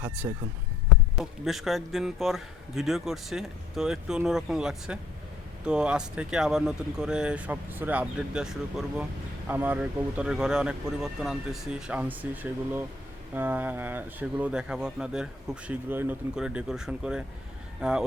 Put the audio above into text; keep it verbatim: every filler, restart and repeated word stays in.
খাচ্ছে এখন। বেশ কয়েকদিন পর ভিডিও করছি, তো একটু অন্যরকম লাগছে। তো আজ থেকে আবার নতুন করে সব কিছুর আপডেট দেওয়া শুরু করব। আমার কবুতরের ঘরে অনেক পরিবর্তন আনতেছি আনছি সেগুলো সেগুলো দেখাবো আপনাদের খুব শীঘ্রই নতুন করে ডেকোরেশন করে।